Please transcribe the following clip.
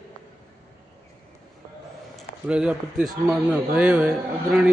પ્રજાપતિ સમાજના ભાઈઓએ અગ્રણી.